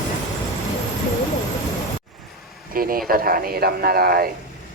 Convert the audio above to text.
ที่นี่สถานีลำนารายณ์